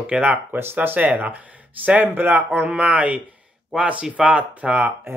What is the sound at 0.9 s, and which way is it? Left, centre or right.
Speech, right.